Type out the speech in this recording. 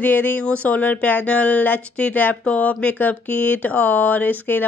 दे रही हूँ solar panel, HD laptop, makeup kit और इसके।